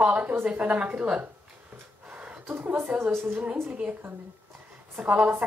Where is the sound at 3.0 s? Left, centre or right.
Right.